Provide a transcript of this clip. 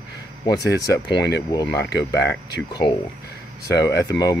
Once it hits that point, it will not go back to cold. So at the moment,